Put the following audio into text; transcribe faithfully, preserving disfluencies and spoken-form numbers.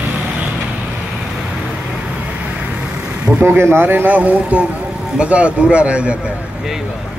भुट्टो के नारे ना हो तो मज़ा अधूरा रह जाता है। यही बात।